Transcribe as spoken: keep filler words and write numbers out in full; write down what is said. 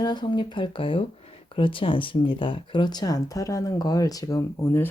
성립할까요? 그렇지 않습니다. 그렇지 않다라는 걸 지금 오늘.